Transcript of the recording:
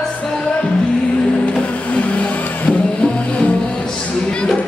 (no speech)